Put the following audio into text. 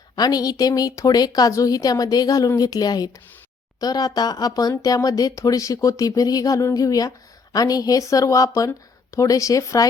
आणि इथे मी थोडे काजूही त्यामध्ये घालून घेतले आहेत. तर आता आपण त्यामध्ये थोडीशी कोथिंबीरही घालून घेऊया आणि हे सर्व आपण थोडेसे फ्राय.